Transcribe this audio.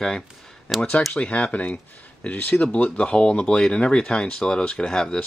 Okay, and what's actually happening is you see the hole in the blade, and every Italian stiletto is going to have this.